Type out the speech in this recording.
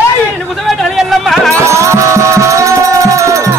కూర్చోబెట్టాలి Yellamma.